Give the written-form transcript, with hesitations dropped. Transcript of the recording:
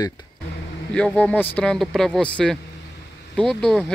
E eu vou mostrando para você tudo.